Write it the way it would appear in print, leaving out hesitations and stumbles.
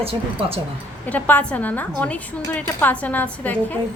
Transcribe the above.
আছে আপনার 5 আনা। এটা 5 আনা না? অনেক সুন্দর, এটা 5 আনা আছে দেখেন।